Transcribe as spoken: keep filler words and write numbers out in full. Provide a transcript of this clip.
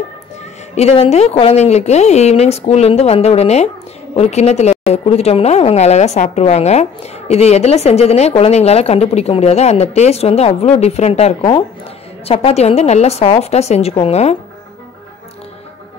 இதை வந்து குழந்தைங்களுக்கு ஈவினிங் ஸ்கூல்லேருந்து வந்த உடனே ஒரு கிண்ணத்தில் கொடுத்துட்டோம்னா அவங்க அழகாக சாப்பிட்ருவாங்க. இது எதில் செஞ்சதுன்னே குழந்தைங்களால கண்டுபிடிக்க முடியாது. அந்த டேஸ்ட் வந்து அவ்வளோ டிஃப்ரெண்ட்டாக இருக்கும். சப்பாத்தி வந்து நல்லா சாஃப்டாக செஞ்சுக்கோங்க.